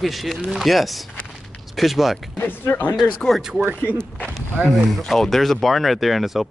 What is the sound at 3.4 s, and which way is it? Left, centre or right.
Speech, centre.